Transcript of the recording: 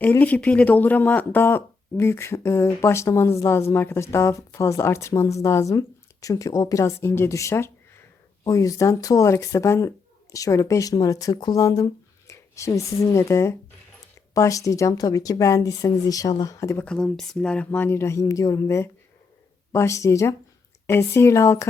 Elif ipiyle de olur ama daha büyük başlamanız lazım arkadaşlar. Daha fazla artırmanız lazım. Çünkü o biraz ince düşer. O yüzden tığ olarak ise ben şöyle 5 numara tığ kullandım. Şimdi sizinle de başlayacağım. Tabii ki beğendiyseniz inşallah. Hadi bakalım, Bismillahirrahmanirrahim diyorum ve başlayacağım. Sihirli halka.